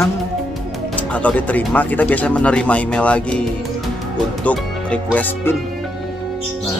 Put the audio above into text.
Atau diterima, kita biasanya menerima email lagi untuk request PIN. Nah,